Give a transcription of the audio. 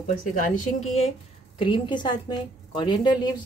ऊपर से गार्निशिंग की है क्रीम के साथ में कोरिएंडर लीव्स।